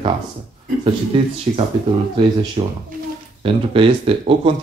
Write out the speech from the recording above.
Casă. Să citiți și capitolul 31. Pentru că este o